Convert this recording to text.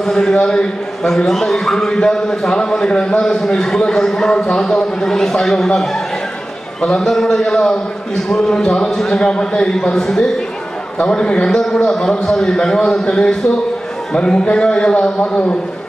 రెడ్డి గారి, మరి వీళ్ళంతా ఈ స్కూల్ విద్యార్థులు చాలా మంది ఇక్కడ ఎన్ఆర్ఎస్ ఈ స్కూల్లో చదువుకున్న వాళ్ళు చాలా చాలా పెద్ద పెద్ద స్థాయిలో ఉన్నారు. వాళ్ళందరూ కూడా ఇలా ఈ స్కూల్ గురించి ఆలోచించారు కాబట్టి ఈ పరిస్థితి. కాబట్టి మీకు అందరూ కూడా మరొకసారి ధన్యవాదాలు తెలియజేస్తూ, మరి ముఖ్యంగా ఇలా మాకు.